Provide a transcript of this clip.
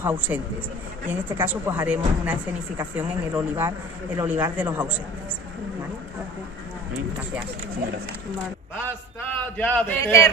Ausentes. Y en este caso pues haremos una escenificación en el olivar de los ausentes. ¿Vale? Gracias. Gracias. Basta ya de.